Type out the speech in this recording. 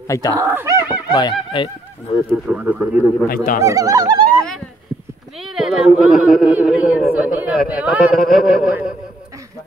Ahí está. Vaya. Ahí está. Mire la voz horrible y el sonido peor.